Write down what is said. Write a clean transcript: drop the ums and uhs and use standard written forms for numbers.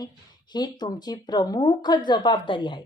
ही तुमची प्रमुख जबाबदारी आहे.